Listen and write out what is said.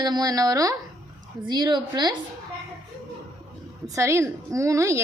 எழுதும் போது என்ன வரும்? Zero plus, sorry, மூணு.